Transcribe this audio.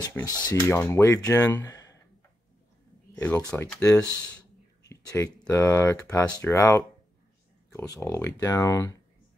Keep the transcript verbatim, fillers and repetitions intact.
As you can see on WaveGen, it looks like this. If you take the capacitor out, it goes all the way down.